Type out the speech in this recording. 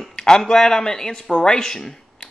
I'm glad I'm an inspiration.